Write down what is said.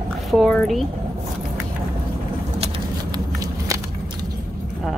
40.